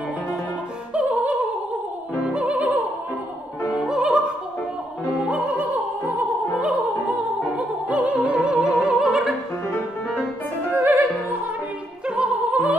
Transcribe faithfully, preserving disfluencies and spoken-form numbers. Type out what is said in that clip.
(no speech)